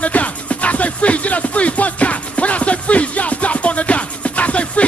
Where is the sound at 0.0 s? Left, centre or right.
Left.